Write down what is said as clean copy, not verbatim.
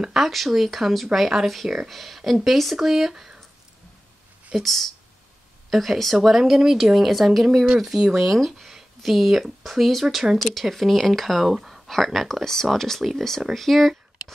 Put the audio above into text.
Actually comes right out of here. And basically, it's okay, so what I'm going to be doing is I'm going to be reviewing the Please Return to Tiffany & Co. heart necklace. So I'll just leave this over here.